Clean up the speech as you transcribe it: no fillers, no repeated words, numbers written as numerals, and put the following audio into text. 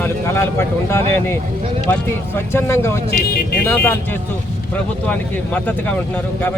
4 కాలాల పాటు ఉండాలి అని ప్రతి స్వచ్ఛందంగా వచ్చి నినాదాలు చేస్తూ ప్రభుత్వానికి మద్దతుగా ఉంటున్నారు. కాబట్టి.